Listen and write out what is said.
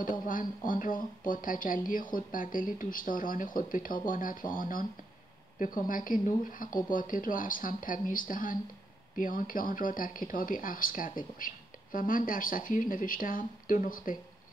خداوند آن را با تجلی خود بر دل دوستداران خود بتاباند و آنان به کمک نور حق و باطل را از هم تمیز دهند، بی‌آنکه آن را در کتابی اخذ کرده باشند. و من در سفیر نوشتم: دو نقطه.